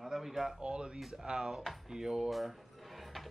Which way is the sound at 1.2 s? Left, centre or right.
Centre.